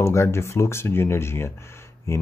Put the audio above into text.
Lugar de fluxo de energia. E